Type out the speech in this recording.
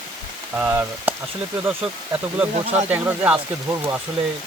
আর আসলে প্রিয় দর্শক, এতগুলো গোছা ট্যাংরা যে আজকে ধরবো আসলে।